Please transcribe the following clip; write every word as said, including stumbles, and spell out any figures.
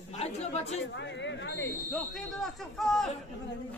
Arrête-le, Baptiste. Sortez de la surface.